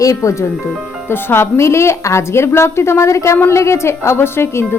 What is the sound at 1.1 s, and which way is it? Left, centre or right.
A woman's voice, left.